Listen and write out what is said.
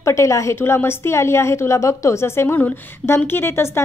पटेल आहे, तुला मस्ती आली आहे, तुला बघतोच असे म्हणून धमकी देत असताना.